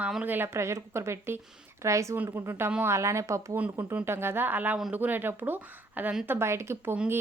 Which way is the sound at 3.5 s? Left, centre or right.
Right.